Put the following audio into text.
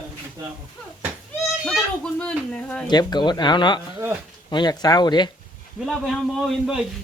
มันก็ลูกคุณมึนเลยเฮ้ย เจ็บก็อดเอาเนาะ เออ มันอยากเศร้าเด้ เวลาไปหาหมอเห็นบ่